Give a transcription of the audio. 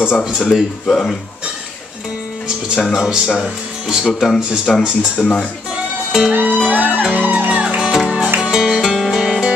I was happy to leave, but I mean, let's pretend I was sad. It's called Dances Dance Into the Night.